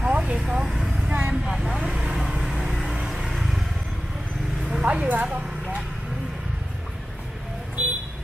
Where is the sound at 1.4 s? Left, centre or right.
Centre.